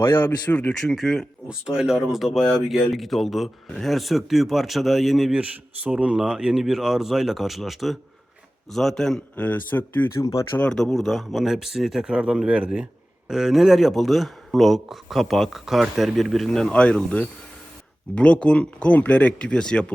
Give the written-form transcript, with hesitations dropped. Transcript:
Bayağı bir sürdü çünkü ustayla aramızda bayağı bir gel git oldu. Her söktüğü parçada yeni bir sorunla, yeni bir arızayla karşılaştı. Zaten söktüğü tüm parçalar da burada. Bana hepsini tekrardan verdi. Neler yapıldı? Blok, kapak, karter birbirinden ayrıldı. Blokun komple rektifiyesi yapıldı.